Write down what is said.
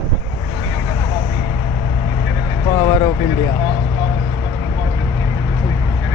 Power of India.